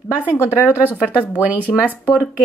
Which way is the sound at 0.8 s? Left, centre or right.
Left.